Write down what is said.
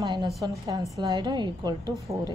Minus 1 cancel ஆகிடும், equal to 4.